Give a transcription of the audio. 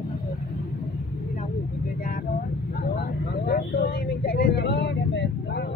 Khi nào ngủ mình về nhà thôi. Đúng không? Tôi đi mình chạy lên chạy xuống cho mệt.